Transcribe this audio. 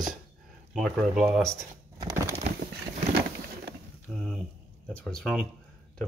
Microblast. That's where it's from.